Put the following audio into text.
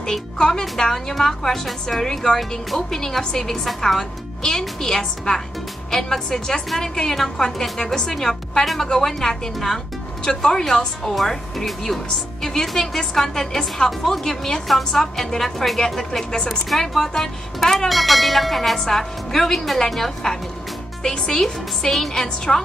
Comment down yung mga questions regarding opening of savings account in PS Bank. And mag-suggest na rin kayo ng content na gusto nyo para magawan natin ng tutorials or reviews. If you think this content is helpful, give me a thumbs up and do not forget to click the subscribe button para mapabilang ka na sa Growing Millennial Family. Stay safe, sane, and strong.